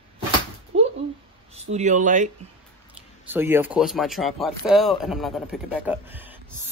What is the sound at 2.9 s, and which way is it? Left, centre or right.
A man's voice, centre.